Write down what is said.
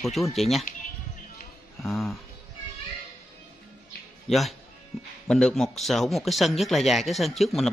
Cô chú anh chị nha. Rồi mình được sở hữu một cái sân rất là dài, cái sân trước mình là.